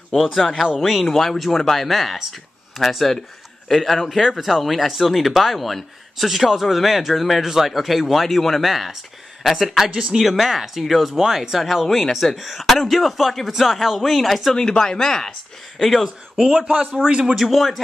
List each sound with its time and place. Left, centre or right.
0.1 s speech: centre
1.0 s speech: centre
14.5 s speech: centre
15.8 s speech: centre
16.7 s a man's voice: right
17.4 s speech: centre